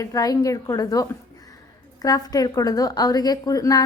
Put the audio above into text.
Drawing ಹೇಳ್ಕೊಡೋದು, craft ಹೇಳ್ಕೊಡೋದು ಅವರಿಗೆ. ನಾನು.